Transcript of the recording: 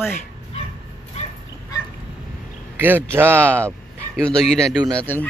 Good job. Even though you didn't do nothing.